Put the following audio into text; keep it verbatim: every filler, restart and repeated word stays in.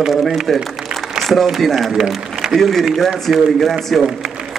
Veramente straordinaria. Io vi ringrazio, io ringrazio.